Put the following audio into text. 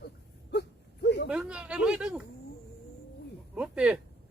ดึงไอ้ลุยดึง รุดดิ